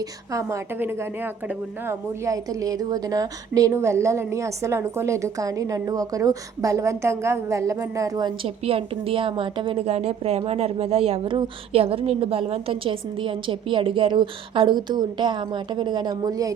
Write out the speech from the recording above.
ఆ మాట వినగానే అక్కడ ఉన్న అమూల్య అయితే లేదు వదిన, నేను వెళ్ళాలని అస్సలు అనుకోలేదు, కానీ నన్ను ఒకరు బలవంతంగా వెళ్ళమన్నారు అని చెప్పి అంటుంది. ఆ మాట వినగానే ప్రేమ నర్మద ఎవరు ఎవరు నిన్ను బలవంతం చేసింది అని చెప్పి అడిగారు. అడుగుతూ ఉంటే ఆ మాట వినగానే అమూల్య.